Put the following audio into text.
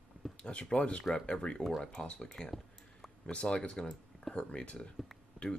I should probably just grab every ore I possibly can. I mean, it's not like it's going to hurt me to do